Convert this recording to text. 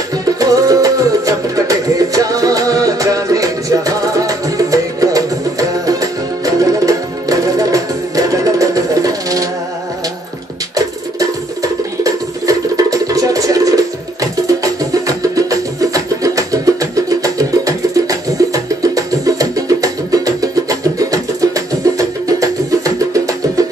हो जब तक है जान जाने जहां मैं गाऊंगा। ला ला ला ला ला ला ला ला ला ला ला।